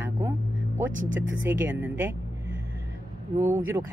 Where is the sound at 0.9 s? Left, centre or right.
Right.